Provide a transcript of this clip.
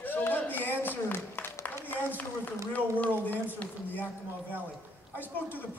So let me answer with the real world answer from the Yakima Valley. I spoke to the